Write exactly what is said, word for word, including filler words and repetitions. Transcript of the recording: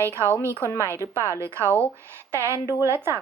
เขามีคนใหม่หรือเปล่าหรือเขาแต่แอนดูแล้วจาก